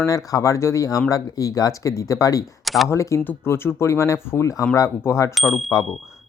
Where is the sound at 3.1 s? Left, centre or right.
Left.